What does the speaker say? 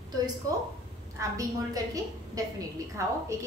तो इसको आप डीमोल्ड करके डेफिनेटली खाओ। एक।